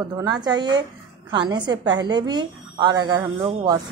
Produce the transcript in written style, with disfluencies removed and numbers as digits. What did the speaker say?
धोना चाहिए खाने से पहले भी, और अगर हम लोग वॉशरूम।